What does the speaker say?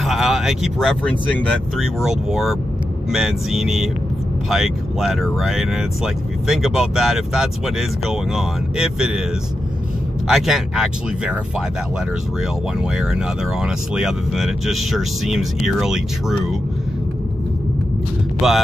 I keep referencing that Three World War Manzini Pike letter, right? And it's like, if you think about that, if that's what is going on, if it is, I can't actually verify that letter's real one way or another, honestly, other than it just sure seems eerily true. But